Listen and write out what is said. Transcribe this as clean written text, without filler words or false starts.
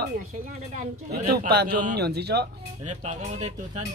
Ib tug pas ntsuas me nyuam ntxiv tso.